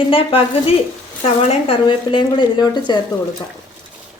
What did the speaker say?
ഇതിന്റെ പകുതി സവാളയും കറിവേപ്പിലയും കൂടെ ഇതിലോട്ട് ചേർത്ത് കൊടുക്കാം.